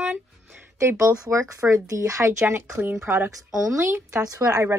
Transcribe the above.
They both work for the hygienic clean products only. That's what I read.